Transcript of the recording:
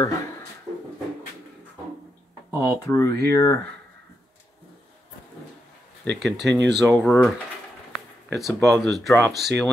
All through here. It continues over. It's above this drop ceiling.